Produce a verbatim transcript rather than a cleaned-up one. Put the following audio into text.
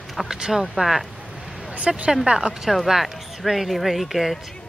October, September, October is really, really good.